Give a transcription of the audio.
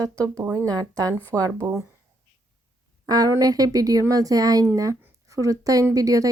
তো বইন আর তান ফুয়ার বউ। আর অনেকে ভিডিওর মাঝে আইন না, ফুরুতাইন ভিডিও।